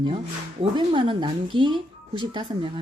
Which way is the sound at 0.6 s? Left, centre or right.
Right.